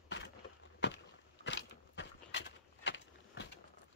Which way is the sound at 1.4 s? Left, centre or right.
Left.